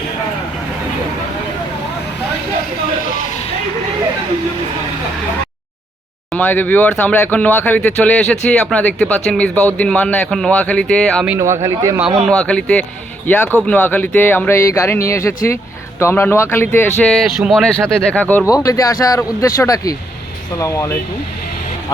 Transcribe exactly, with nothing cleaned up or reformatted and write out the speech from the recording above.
আমাদের ভিউয়ার্স, আমরা এখন নোয়াখালীতে চলে এসেছি। আপনারা দেখতে পাচ্ছেন মিসবাউদ্দিন মান্না এখন নোয়াখালীতে, আমি নোয়াখালীতে, মামুন নোয়াখালীতে, ইয়াকুব নোয়াখালীতে। আমরা এই গাড়ি নিয়ে এসেছি। তো আমরা নোয়াখালীতে এসে সুমনের সাথে দেখা করব। নোয়াখালীতে আসার উদ্দেশ্যটা কি? আসসালামু আলাইকুম।